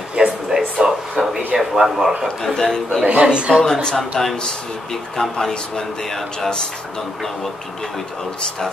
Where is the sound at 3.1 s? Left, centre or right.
Right.